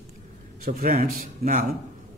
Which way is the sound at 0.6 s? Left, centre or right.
Right.